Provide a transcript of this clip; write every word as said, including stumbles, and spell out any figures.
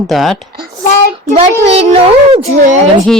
That But we know that when he.